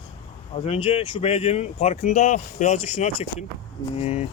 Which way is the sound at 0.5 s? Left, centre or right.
Left.